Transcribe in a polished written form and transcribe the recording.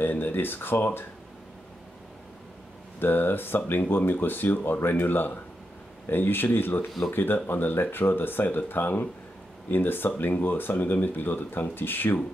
And it is called the sublingual mucocele or ranula. And usually it's located on the lateral, the side of the tongue, in the sublingual. Sublingual means below the tongue tissue.